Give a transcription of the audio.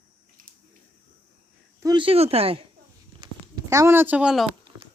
তুলসী কোথায়? কেমন আছো বলো?